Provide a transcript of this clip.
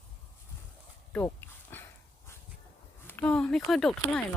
ดก ก็ไม่ค่อยดกเท่าไหร่หรอก